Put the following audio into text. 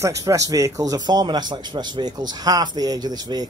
Express vehicles, or former National Express vehicles, half the age of this vehicle.